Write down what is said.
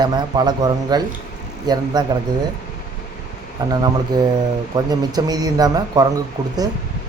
பல குரங்குகள் இறந்து தான் கிடக்குது. ஆனால் நம்மளுக்கு கொஞ்சம் மிச்சம் மீதி இருந்தாமல் குரங்குக்கு கொடுத்து.